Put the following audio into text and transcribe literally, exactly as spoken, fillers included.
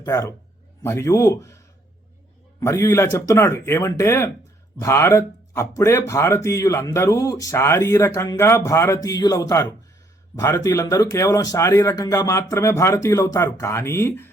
చెప్పారు. మరియు మరియు ఇలా చెప్తున్నాడు ఏమంటే, భారత్ అప్పుడే భారతీయులందరూ శారీరకంగా భారతీయులవుతారు. భారతీయులందరూ కేవలం శారీరకంగా మాత్రమే భారతీయులవుతారు. కానీ